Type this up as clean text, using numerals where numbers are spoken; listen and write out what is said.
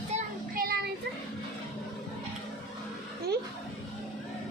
चला, खायला आणायचं. हं?